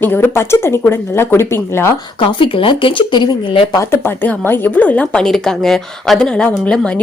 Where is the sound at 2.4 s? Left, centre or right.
Left.